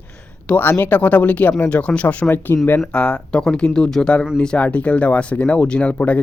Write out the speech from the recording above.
তো আমি একটা কথা বলি কি, আপনার যখন সবসময় কিনবেন তখন কিন্তু জুতার নিচে আর্টিকেল দেওয়া আছে কিনা, অরিজিনাল প্রোডাক্টে।